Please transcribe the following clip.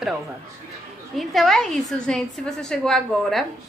Prova. Então é isso, gente. Se você chegou agora,